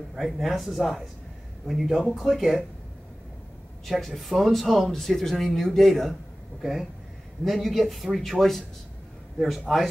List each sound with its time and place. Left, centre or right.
0.1 s speech: centre
3.8 s speech: centre